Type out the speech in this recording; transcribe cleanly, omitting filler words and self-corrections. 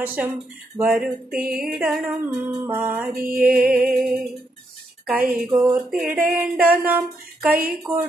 നാശം വരുത്തിയിടണം മാരിയേ. കൈകോർത്തിടേണ്ട നാം.